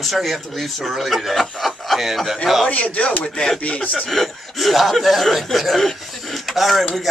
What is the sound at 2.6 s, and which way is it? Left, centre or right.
Speech, left.